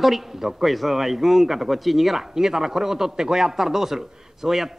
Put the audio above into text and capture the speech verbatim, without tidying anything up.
どっこいそうは行くもんかとこっちに逃げら。逃げたらこれを取ってこうやったらどうする。そうやって。